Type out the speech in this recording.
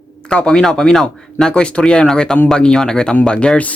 Ikaw, paminaw, paminaw. Nako istorya, nako tambag ninyo, nako tambag. Girls.